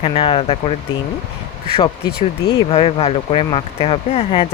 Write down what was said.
এখানে আলাদা করে দিইনি। সব কিছু দিয়ে এভাবে ভালো করে মাখতে হবে। আর হ্যাঁ।